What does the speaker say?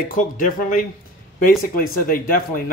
They cook differently. Basically said they definitely